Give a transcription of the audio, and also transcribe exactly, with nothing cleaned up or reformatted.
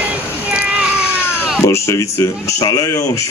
Bolszewicy szaleją.